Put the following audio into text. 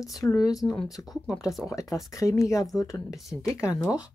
Zu lösen, um zu gucken, ob das auch etwas cremiger wird und ein bisschen dicker noch.